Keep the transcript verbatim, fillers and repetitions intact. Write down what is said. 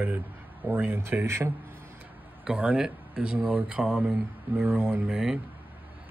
Orientation. Garnet is another common mineral in Maine.